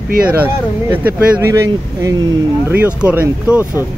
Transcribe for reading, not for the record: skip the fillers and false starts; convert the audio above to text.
Piedras. Este pez vive en ríos correntosos.